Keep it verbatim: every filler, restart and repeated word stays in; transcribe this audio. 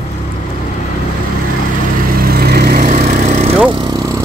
Chú.